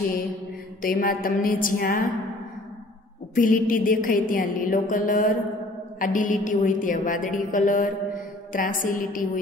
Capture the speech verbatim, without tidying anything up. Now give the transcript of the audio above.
તો એમાં તમને જ્યાં ઊભી લીટી દેખાય ત્યાં લીલો કલર, આડી લીટી હોય ત્યાં વાદળી કલર, ત્રાંસી લીટી હોય.